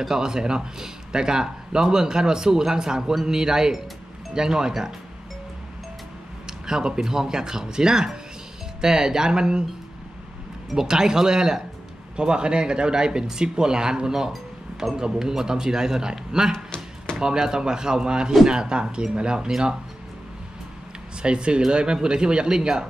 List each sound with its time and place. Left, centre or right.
0.0 s speech: centre
6.4 s speech: centre
10.7 s speech: centre
16.5 s a sound: centre
17.2 s speech: centre
21.2 s speech: right